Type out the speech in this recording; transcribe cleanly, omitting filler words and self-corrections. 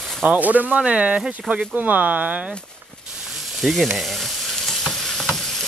아, 오랜만에 회식하겠구만. 이기네.